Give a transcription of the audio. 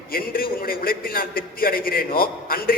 என்று உன்னுடைய உழைப்பில் நான் திருப்தி அடைகிறேனோ அன்று.